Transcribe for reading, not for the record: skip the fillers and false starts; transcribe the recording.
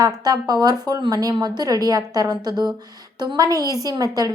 ಆಗ್ತಾ ಪವರ್ಫುಲ್ ಮನೆ ಮದ್ದು ರೆಡಿ ಆಗ್ತಾ ಇರುವಂಥದ್ದು. ತುಂಬಾ ಈಸಿ ಮೆಥಡ್.